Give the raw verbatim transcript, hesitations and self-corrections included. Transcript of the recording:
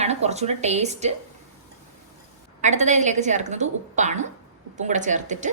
ആണ് കുറച്ചുകൂടെ ടേസ്റ്റ്. അടുത്തത് ഇതിലേക്ക് ചേർക്കുന്നത് ഉപ്പാണ്. ഉപ്പും കൂടെ ചേർത്തിട്ട്.